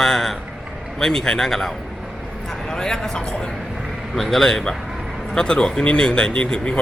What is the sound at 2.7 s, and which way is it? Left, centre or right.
A man's voice, centre.